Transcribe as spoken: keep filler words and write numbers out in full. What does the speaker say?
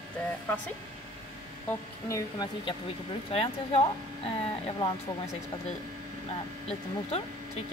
Chassi. Och nu kommer jag trycka på vilken produktvariant jag ska ha. Jag vill ha en två gånger sex batteri med liten motor. Trycka.